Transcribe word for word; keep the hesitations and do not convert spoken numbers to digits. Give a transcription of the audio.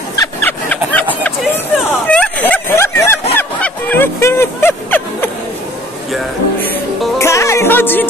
How do you do that? Yeah. Kai, how do you